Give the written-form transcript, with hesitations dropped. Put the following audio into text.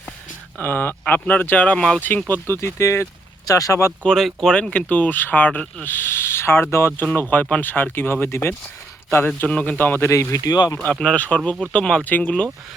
আপনার যারা মালচিং পদ্ধতিতে চাষাবাদ করেন কিন্তু সার দেওয়ার জন্য ভয় পান, সার কিভাবে দিবেন, তাদের জন্য কিন্তু আমাদের এই ভিডিও। আপনারা সর্বপ্রথম মালচিংগুলো